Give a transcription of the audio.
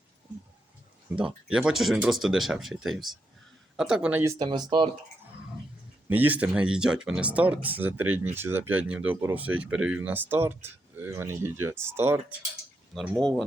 Да. Я бачу, що він просто дешевший, та й все. А так вона їстиме старт. Не їстиме, їдять вони старт. За 3 дні чи за 5 днів до опоросу я їх перевів на старт. Вони їдять старт. Нормово.